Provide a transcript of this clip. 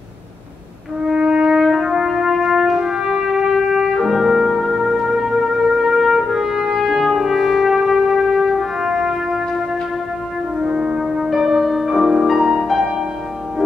(no speech)